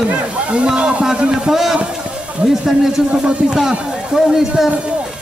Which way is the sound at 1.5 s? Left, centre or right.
Centre.